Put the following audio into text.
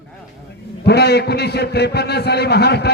पुढे 1953 साली महाराष्ट्र.